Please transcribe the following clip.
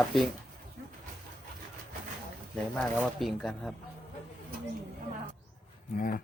ปิ้ง ได้มากก็มาปิ้งกันครับ